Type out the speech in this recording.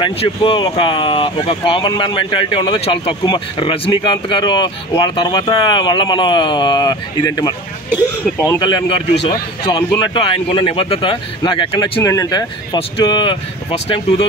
Friendship, ఒక common man mentality ఉన్నది చాలా తక్కువ. రజనీకాంత్ గారు వాళ్ళ తర్వాత మళ్ళీ మనం ఇదేంటి మన పవన్ కళ్యాణ్ గారు చూసాం. సో అనుకున్నట్టు ఆయనకున్న నిబద్ధత నాకు ఎక్కడ నచ్చింది ఏంటంటే ఫస్ట్ టైం 2000.